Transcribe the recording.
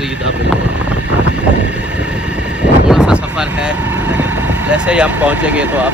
थोड़ा सा सफ़र है, लेकिन जैसे ही हम पहुँचेंगे तो आप।